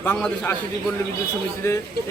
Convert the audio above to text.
বাংলাদেশ 80টি পল্লী বিদ্যুৎ সমিতিতে।